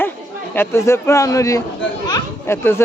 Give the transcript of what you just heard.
എത്ര സ്റ്റെപ്പ് 400? എത്ര?